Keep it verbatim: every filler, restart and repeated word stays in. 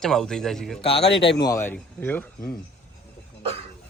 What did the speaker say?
ચમ આવું થઈ જાય છે કે? કાગળની ટાઈપનું આવે રહ્યું. એવું. હમ.